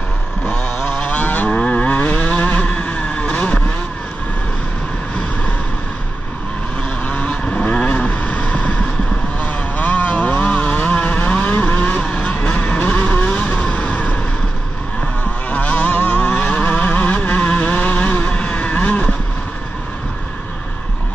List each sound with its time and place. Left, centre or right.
0.5 s vehicle: centre
0.9 s moo: left
1.6 s vehicle: left
7.1 s vehicle: left
15.5 s vehicle: left